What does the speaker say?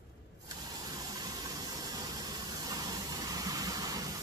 (no speech)